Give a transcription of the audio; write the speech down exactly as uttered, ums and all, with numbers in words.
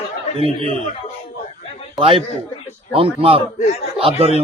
దీనికి రాయపు పవన్ కుమార్ ఆధ్వర్యం.